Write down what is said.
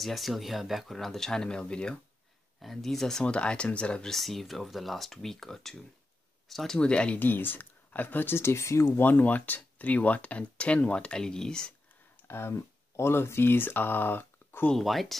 Yasiel here, back with another China Mail video, and these are some of the items that I've received over the last week or two. Starting with the LEDs, I've purchased a few 1 watt, 3 watt and 10 watt LEDs. All of these are cool white.